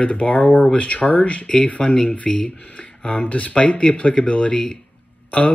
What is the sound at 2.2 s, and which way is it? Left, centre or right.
Speech, left.